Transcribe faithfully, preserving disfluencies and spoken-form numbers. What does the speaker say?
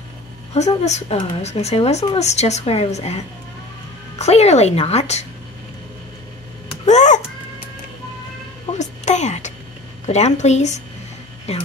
Wasn't this... Oh, I was gonna say, wasn't this just where I was at? Clearly not. Ah! What was that? Go down, please. Now.